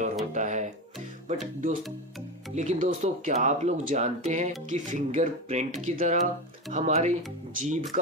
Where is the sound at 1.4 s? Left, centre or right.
Right.